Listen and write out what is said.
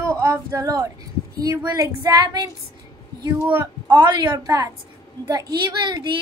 Of the Lord. He will examine you all your paths. The evil.